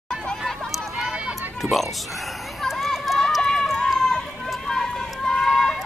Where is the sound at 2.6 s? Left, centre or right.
Centre.